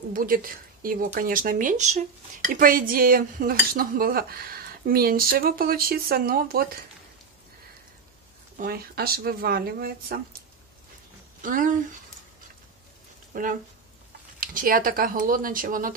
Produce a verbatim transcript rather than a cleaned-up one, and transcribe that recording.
Будет его, конечно, меньше. И, по идее, должно было меньше его получиться, но вот, ой, аж вываливается. М-м. Чи я така голодна, чи воно.